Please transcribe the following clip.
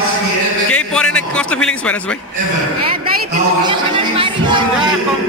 केही परेन, कस्तो फिलिङ्स भइरहेछ भाइ?